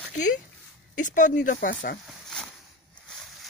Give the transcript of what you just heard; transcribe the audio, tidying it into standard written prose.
I spodni do pasa.